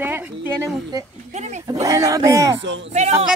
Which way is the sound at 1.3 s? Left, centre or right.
Right.